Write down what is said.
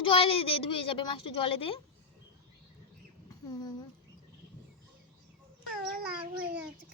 জলে দে, ধুয়ে যাবে মাছটা, জলে দে। হুম। আমার লাগ হয়ে যাচ্ছে।